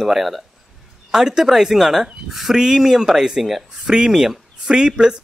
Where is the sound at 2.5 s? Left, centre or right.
Centre.